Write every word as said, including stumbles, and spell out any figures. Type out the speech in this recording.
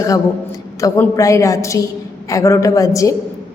খাবো। তখন প্রায় রাত্রি এগারোটা বাজছে।